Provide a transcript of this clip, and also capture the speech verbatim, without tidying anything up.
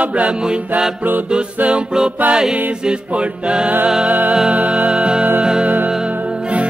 Muita produção pro país exportar.